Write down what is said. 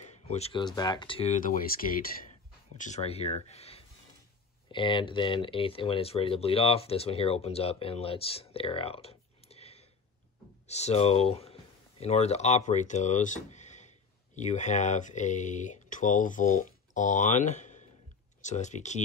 which goes back to the wastegate, which is right here. And then when it's ready to bleed off, this one here opens up and lets the air out. So in order to operate those, you have a 12 volt on, so it has to be keyed.